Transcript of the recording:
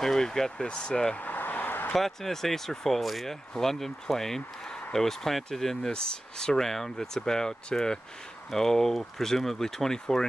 Here we've got this Platanus acerifolia, London plane, that was planted in this surround that's about, presumably 24